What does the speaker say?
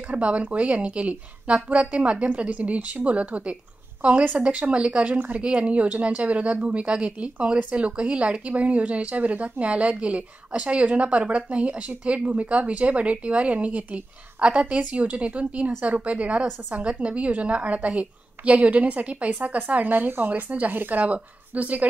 बावनकुळे यांनी केली. नागपुरात ते माध्यम प्रतिनिधींशी बोलत होते. काँग्रेस अध्यक्ष मल्लिकार्जुन खरगे यांनी योजनांच्या विरोधात भूमिका घेतली. काँग्रेसचे लोकही लाडकी बहीण योजनेच्या विरोधात न्यायालयात गेले. अशा योजना परवडत नाही अशी थेट भूमिका विजय वडेट्टीवार यांनी घेतली. आता तेच योजनेतून 3000 रुपये देणार असं सांगत नवी योजना आणत आहे. या योजनेसाठी पैसा कसा आणणार हे काँग्रेसनं जाहीर करावं. दुसरीकडे.